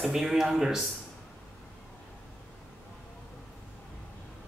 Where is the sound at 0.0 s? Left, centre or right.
Centre.